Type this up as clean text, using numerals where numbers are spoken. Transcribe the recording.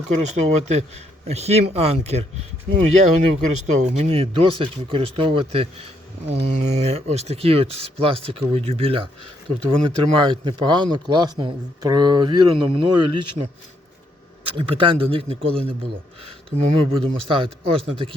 Використовувати хім-анкер. Ну, я його не використовую. Мені досить використовувати ось такі от з пластикові дюбеля. Тобто вони тримають непогано, класно, провірено мною лічно, і питань до них ніколи не було. Тому ми будемо ставити ось на такі.